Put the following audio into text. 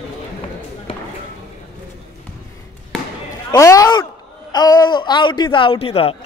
Out, out ही था, out ही था।